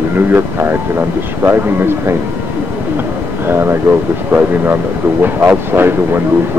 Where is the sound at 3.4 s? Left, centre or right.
Right.